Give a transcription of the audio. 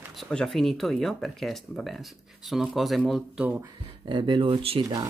Ho già finito io perché, vabbè, sono cose molto veloci da.